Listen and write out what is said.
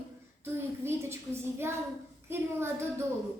Тую квіточку зів'ялу кинула додолу.